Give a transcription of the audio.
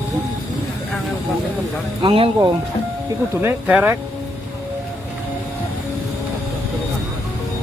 Angel kok. Iki kudune derek.